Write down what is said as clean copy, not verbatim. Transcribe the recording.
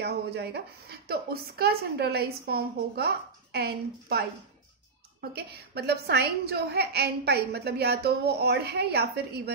क्या हो जाएगा, तो उसका जनरलाइज फॉर्म होगा एन पाई। ओके, मतलब साइन जो है एन पाई, मतलब या तो वो ऑड है या फिर इवन।